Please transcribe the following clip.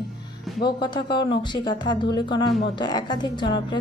বউ কথা কও, নকশিকাঁথা, ধূলিকণার মতো একাধিক জনপ্রিয়।